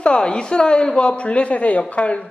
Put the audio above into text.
이스라엘과 블레셋의 역할.